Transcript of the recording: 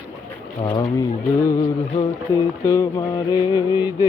আমি দূর হতে তোমার।